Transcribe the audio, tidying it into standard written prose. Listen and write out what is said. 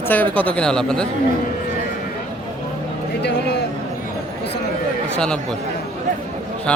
আচ্ছা, কত কিনা হলো আপনাদের? এটা হলো 95। 95।